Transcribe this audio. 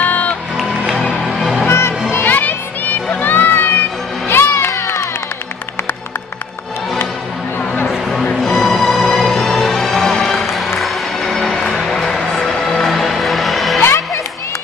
Get it, Steve, come on! Yeah! Yeah, Christine!